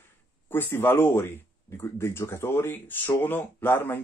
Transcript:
Questi valori dei giocatori sono l'arma.